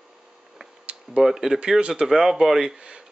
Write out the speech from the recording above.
But it appears that the valve body